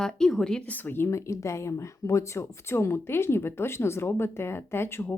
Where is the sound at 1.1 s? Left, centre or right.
Left.